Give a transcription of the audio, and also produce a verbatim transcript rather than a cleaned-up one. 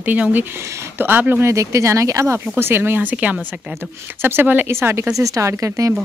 जाऊंगी, तो आप लोगों ने देखते जाना कि अब आप लोग को सेल में यहाँ से क्या मिल सकता है। तो सबसे पहले इस आर्टिकल से स्टार्ट करते हैं।